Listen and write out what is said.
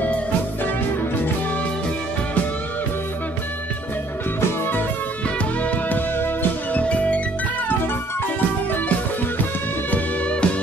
(no speech)